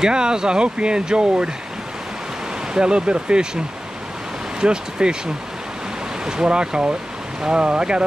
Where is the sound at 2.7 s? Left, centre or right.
Right.